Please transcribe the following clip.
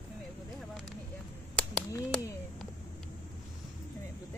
Mimik putih apa mimik yang dingin? Mimik putih.